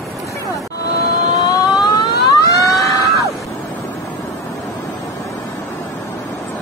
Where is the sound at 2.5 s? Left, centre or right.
Left.